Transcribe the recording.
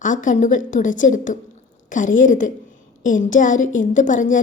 ആ കണ്ണുകൾ തുടച്ചെടുത്തു. കരയരുത്. എന്റെ ആരു എന്ത് പറഞ്ഞാലും.